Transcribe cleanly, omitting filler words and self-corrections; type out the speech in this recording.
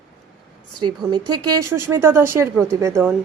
শ্রীভূমি থেকে সুস্মিতা দাসের প্রতিবেদন।